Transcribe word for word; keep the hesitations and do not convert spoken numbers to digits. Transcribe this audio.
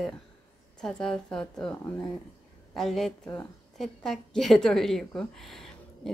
찾아서 또 오늘 빨래도 세탁기에 돌리고.